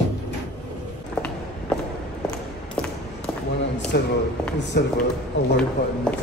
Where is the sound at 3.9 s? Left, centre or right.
Left.